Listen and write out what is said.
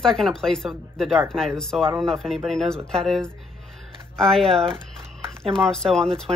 Stuck in a place of the dark night of the soul. I don't know if anybody knows what that is. I am also on the twin.